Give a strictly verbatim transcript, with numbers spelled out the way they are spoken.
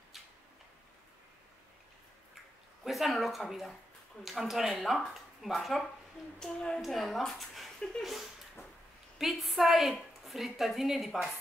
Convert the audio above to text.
Questa non l'ho capita. Antonella, un bacio. Antonella. Antonella. Pizza e frittatine di pasta.